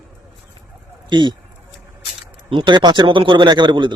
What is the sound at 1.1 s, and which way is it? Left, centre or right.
Speech, right.